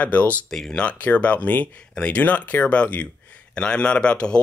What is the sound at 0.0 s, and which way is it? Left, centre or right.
Speech, left.